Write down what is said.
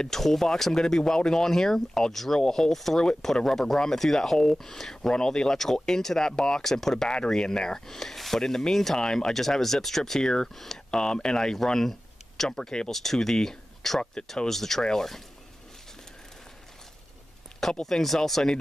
Toolbox I'm going to be welding on here. I'll drill a hole through it, put a rubber grommet through that hole, run all the electrical into that box, and put a battery in there. But in the meantime, I just have a zip stripped here, and I run jumper cables to the truck that tows the trailer. Couple things else I need